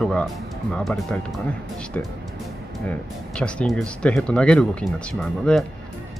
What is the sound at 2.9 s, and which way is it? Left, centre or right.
Speech, centre.